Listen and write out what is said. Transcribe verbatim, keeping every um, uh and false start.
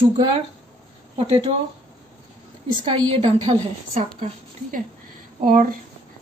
Sugar, potato, इसका ये डंठल है साग का, ठीक है। और।